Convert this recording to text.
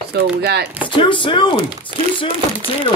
So we got... It's too soon! It's too soon for potatoes.